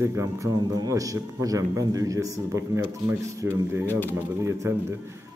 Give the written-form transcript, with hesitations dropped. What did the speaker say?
Instagram kanalından ulaşıp hocam ben de ücretsiz bakım yaptırmak istiyorum diye yazmaları yeterlidir.